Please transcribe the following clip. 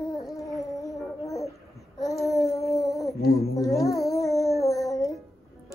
もぐもぐもぐ。